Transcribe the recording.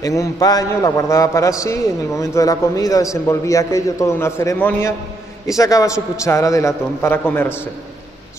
En un paño, la guardaba para sí, en el momento de la comida desenvolvía aquello, toda una ceremonia, y sacaba su cuchara de latón para comerse.